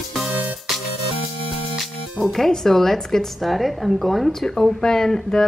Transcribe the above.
Okay, so let's get started. I'm going to open the